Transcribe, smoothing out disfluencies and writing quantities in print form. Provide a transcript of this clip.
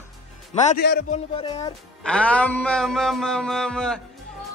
माथि आएर बोल्नु पर्यो यार। आमामामामा।